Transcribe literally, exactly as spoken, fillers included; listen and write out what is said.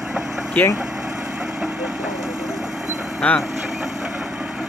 ¿Quién? Ah.